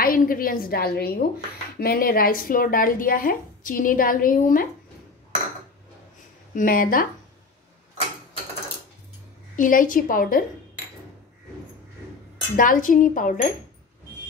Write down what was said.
Ingredients डाल रही हूँ। मैंने राइस फ्लोर डाल दिया है, चीनी डाल रही हूँ मैं, मैदा, इलायची पाउडर, दालचीनी पाउडर।